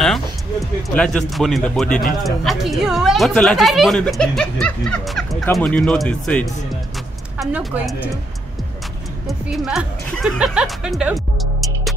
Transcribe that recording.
Eh? Largest bone in the body ni? Aki, you, What's the largest bone in the... Come on, you know this. Say it. I'm not going to. The femur. No.